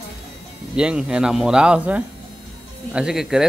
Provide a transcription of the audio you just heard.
Bien enamorados, ¿eh? Sí. Así que querés.